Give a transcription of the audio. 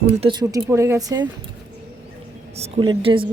School তো ছুটি পড়ে গেছে, স্কুলের ড্রেস।